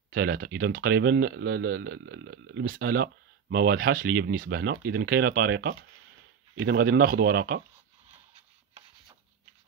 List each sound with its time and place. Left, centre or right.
0.1 s speech: right